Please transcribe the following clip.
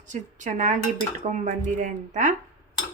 ಚೆನ್ನಾಗಿ ಬಿಟ್ಕೊಂಡು ಬಂದಿದೆ ಅಂತ.